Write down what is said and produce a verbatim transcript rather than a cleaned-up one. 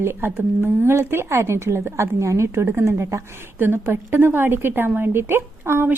അതും നീളത്തിൽ അരിഞ്ഞിട്ടുള്ളത്, അത് ഞാൻ ഇട്ട് കൊടുക്കുന്നുണ്ട് കേട്ടോ. ഇതൊന്ന് പെട്ടെന്ന് വാടി കിട്ടാൻ വേണ്ടിയിട്ട് ആവശ്യം.